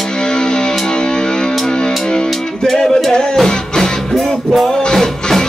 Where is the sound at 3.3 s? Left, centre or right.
Centre.